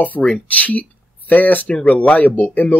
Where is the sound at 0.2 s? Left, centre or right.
Centre.